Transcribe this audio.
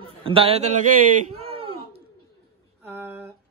Ang daya talaga eh. Ah.